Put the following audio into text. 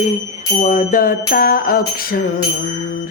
वदता अक्षर.